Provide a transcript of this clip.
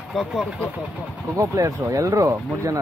Kho kho players ಎಲ್ಲರೂ 3 ಜನ.